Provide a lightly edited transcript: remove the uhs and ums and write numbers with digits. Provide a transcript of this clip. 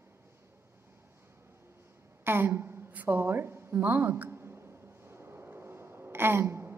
M for mug. M.